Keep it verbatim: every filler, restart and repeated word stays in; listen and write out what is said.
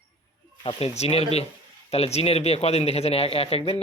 আপনি জিনের বিয়ে, তাহলে জিনের বিয়ে কদিন দেখেছেন? এক এক একদিন?